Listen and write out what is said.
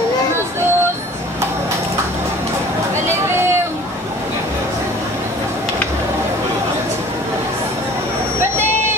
Masuus. Beliviu. Birthday.